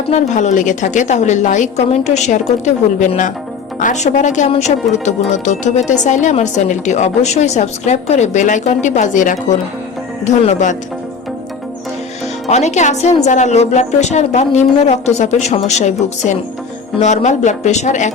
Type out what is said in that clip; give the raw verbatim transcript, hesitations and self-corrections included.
আপনার ভালো লেগে থাকে, তাহলে লাইক, কমেন্ট ও শেয়ার করতে ভুলবেন না। আর সবার আগে এমন সব গুরুত্বপূর্ণ তথ্য পেতে চাইলে আমার চ্যানেলটি অবশ্যই সাবস্ক্রাইব করে বেল আইকনটি বাজিয়ে রাখুন। ধন্যবাদ। অনেকে আছেন যারা low blood pressure বা নিম্ন রক্তচাপের সমস্যায় ভুগছেন। Normal blood pressure.